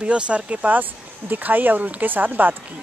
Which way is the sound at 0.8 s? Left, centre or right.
Right.